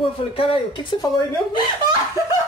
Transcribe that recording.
Eu falei, caralho, o que que você falou aí mesmo?